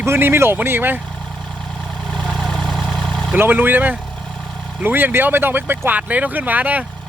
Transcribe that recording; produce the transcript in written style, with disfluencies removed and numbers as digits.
พื้นนี้มีโหลงมานี่อีกไหม เดี๋ยวเราไปลุยได้ไหม ลุยอย่างเดียวไม่ต้องไปกวาดเลนเขาขึ้นมานะ